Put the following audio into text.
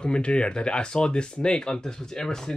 Documentary हेर्दाखेरि I saw this snake. अनि त्यसपछि एभर सिन्स।